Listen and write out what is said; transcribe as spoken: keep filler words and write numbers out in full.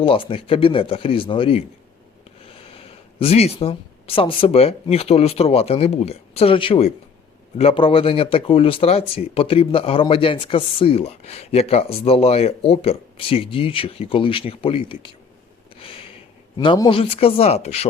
Власних кабінетах різного рівня. Звісно, сам себе ніхто люструвати не буде, це ж очевидно. Для проведення такої люстрації потрібна громадянська сила, яка здолає опір всіх діючих і колишніх політиків. Нам можуть сказати, що